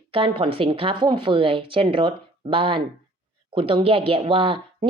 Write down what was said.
การผ่อนสินค้าฟุ่มเฟือย เช่นรถ บ้าน คุณต้องแยกแยะว่า